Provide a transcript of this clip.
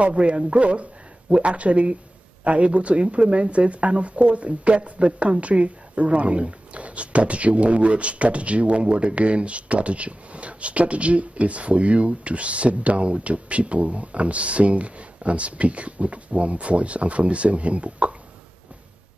Recovery and growth, we actually are able to implement it and, of course, get the country running. Strategy, one word, strategy, one word again, strategy. Strategy is for you to sit down with your people and sing and speak with one voice and from the same hymn book.